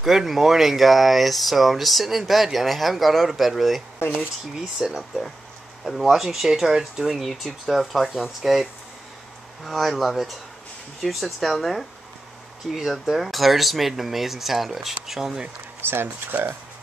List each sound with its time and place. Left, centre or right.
0.0 s speech: centre
9.7 s speech: centre
12.9 s speech: centre
15.9 s speech: right